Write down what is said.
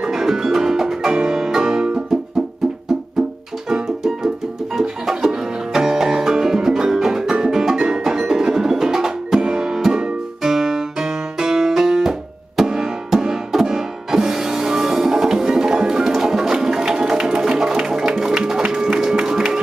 (no speech)